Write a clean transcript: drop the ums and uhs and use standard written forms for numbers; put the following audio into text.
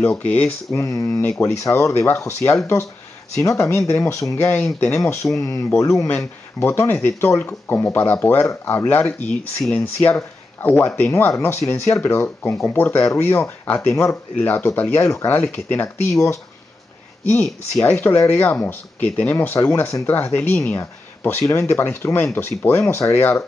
Lo que es un ecualizador de bajos y altos, sino también tenemos un gain, tenemos un volumen, botones de talk como para poder hablar y silenciar o atenuar, no silenciar, pero con compuerta de ruido, atenuar la totalidad de los canales que estén activos. Y si a esto le agregamos que tenemos algunas entradas de línea, posiblemente para instrumentos, y podemos agregar